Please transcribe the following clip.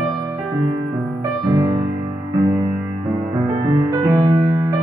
(no speech)